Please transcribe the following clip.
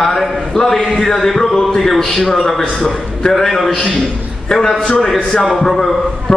La vendita dei prodotti che uscivano da questo terreno vicino. È un'azione che stiamo proprio.